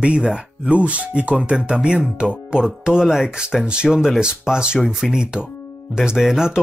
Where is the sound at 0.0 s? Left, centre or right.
Centre.